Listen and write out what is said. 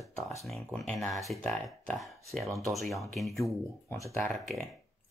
Taas niin kuin enää sitä, että siellä on tosiaankin juu on se tärkein.